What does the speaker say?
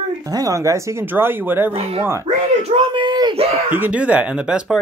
Hang on, guys. He can draw you whatever you want. Randy, draw me! Yeah! He can do that. And the best part